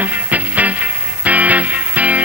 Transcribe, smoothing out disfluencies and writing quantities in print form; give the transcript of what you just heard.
(no speech)